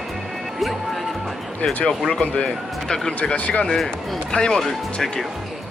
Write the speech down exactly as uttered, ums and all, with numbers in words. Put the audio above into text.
우리가 골라야 되는 거 아니야? 네, 제가 고를 건데 일단 그럼 제가 시간을 응. 타이머를 잴게요. 오케이.